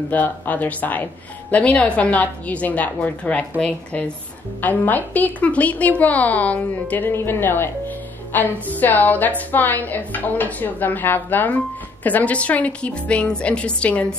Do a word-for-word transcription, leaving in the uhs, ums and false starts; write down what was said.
The other side. Let me know if I'm not using that word correctly, because I might be completely wrong, didn't even know it. And so that's fine if only two of them have them, because I'm just trying to keep things interesting and